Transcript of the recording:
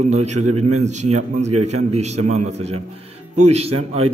Sorunları çözebilmeniz için yapmanız gereken bir işlemi anlatacağım. Bu işlem